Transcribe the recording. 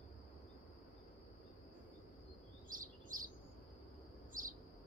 (no speech)